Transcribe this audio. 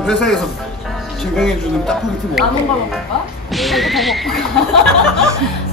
회사에서 제공해주는 짜파게티 먹어. 남은 걸 먹을까? 더 먹고.